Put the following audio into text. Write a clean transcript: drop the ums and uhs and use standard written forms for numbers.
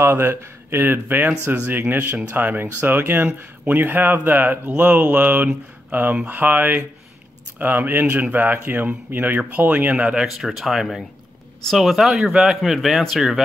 That it advances the ignition timing. So again, when you have that low load, high engine vacuum, you know, you're pulling in that extra timing. So without your vacuum advancer, your